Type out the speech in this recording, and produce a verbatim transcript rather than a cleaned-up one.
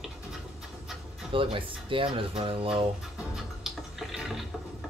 I feel like my stamina's running low.